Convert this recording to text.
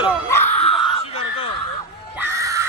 She gotta go.